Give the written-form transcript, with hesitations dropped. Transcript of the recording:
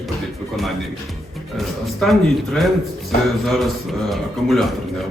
Виконання їх. Останній тренд — це зараз акумуляторне.